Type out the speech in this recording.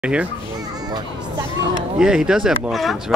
Here? Yeah, he does have markings, right?